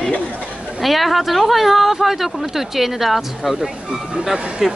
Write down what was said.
Ja. En jij gaat er nog een halen of houdt ook op een toetje inderdaad? Ik houd ook een toetje. Ik moet nou een keer.